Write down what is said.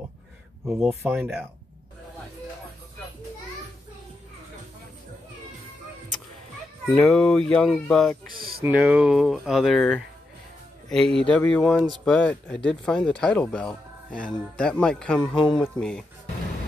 Well, we'll find out. No Young Bucks, no other AEW ones, but I did find the title belt, and that might come home with me.